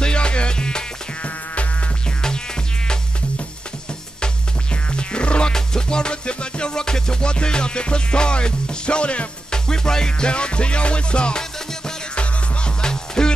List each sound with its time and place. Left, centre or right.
0.0 s music: left
1.2 s music: left
4.9 s music: left
5.5 s music: left
9.5 s music: left
10.3 s music: left
12.8 s music: left